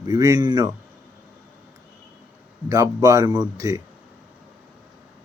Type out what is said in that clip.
বিভিন্ন ডাব্বার মধ্যে।